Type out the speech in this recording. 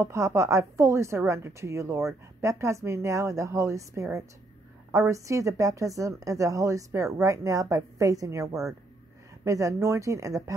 Papa, I fully surrender to you, Lord. Baptize me now in the Holy Spirit. I receive the baptism of the Holy Spirit right now by faith in your word. May the anointing and the power